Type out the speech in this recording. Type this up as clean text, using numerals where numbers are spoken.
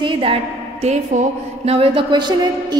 Say that therefore, now the question is